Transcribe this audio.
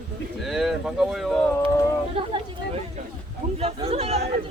네, 반가워요.